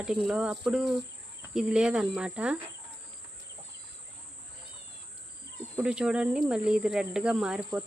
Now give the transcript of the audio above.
స్టార్టింగ్లో అప్పుడు ఇది లేదనమాట. ఇప్పుడు చూడండి మళ్ళీ ఇది రెడ్గా మారిపోతుంది.